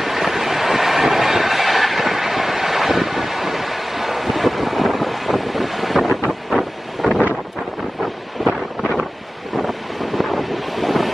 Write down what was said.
(no speech)